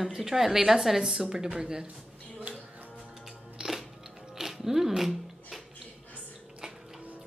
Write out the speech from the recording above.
To try it. Layla said it's super duper good.